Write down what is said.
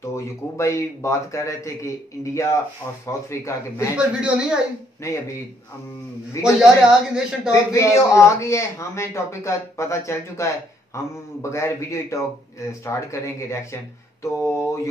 तो यकूब भाई बात कर रहे थे कि इंडिया और साउथ अफ्रीका के मैच इस पर वीडियो नहीं आई? नहीं, अभी हम वीडियो यार आ गई, nation talk video आ गई है, हमें टॉपिक का पता चल चुका है, हम बगैर video talk start करेंगे रिएक्शन। तो।